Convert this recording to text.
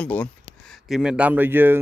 បងប្អូនគេមានដាំដូចយើង។